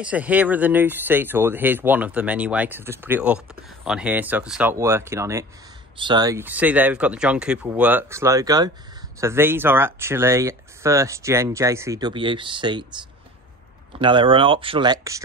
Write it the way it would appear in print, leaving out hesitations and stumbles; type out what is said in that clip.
So here are the new seats, or here's one of them anyway, because I've just put it up on here so I can start working on it. So you can see there we've got the John Cooper Works logo. So these are actually first gen JCW seats. Now they're an optional extra.